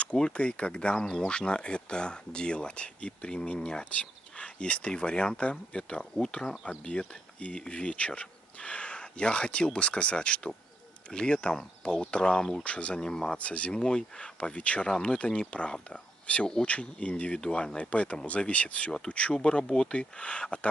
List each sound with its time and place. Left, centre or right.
0.0 s speech: left
13.0 s speech: centre
13.4 s speech: left
13.8 s speech: left
18.9 s speech: centre